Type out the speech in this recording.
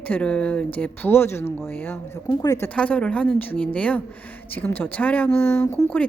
를 이제 부어주는 거예요. 그래서 콘크리트 타설을 하는 중인데요. 지금 저 차량은 콘크리트